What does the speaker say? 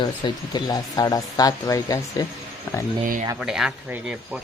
હજી કેટલા, 7:30 વાગ્યા છે અને આપણે 8 વાગે.